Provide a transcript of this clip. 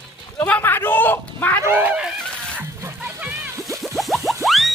ระวังหมาดูหมาดู